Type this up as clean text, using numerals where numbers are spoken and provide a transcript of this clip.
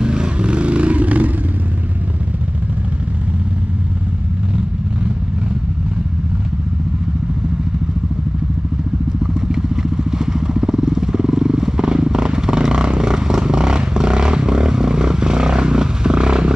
(no speech)